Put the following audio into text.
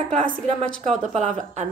A classe gramatical da palavra?